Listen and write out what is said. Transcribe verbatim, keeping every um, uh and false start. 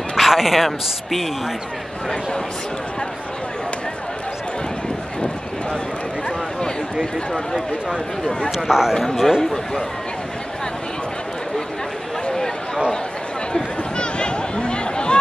I am Speed. I am Jay.